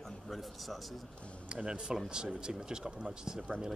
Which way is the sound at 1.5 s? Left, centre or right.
Right.